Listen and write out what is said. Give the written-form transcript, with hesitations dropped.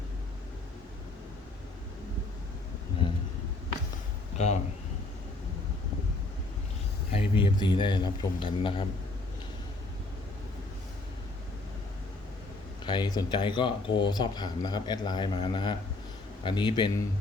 ก็ ให้ PFC ได้รับชมกันนะครับ ใครสนใจก็โทรสอบถามนะครับ add ไลน์มานะฮะ อันนี้เป็น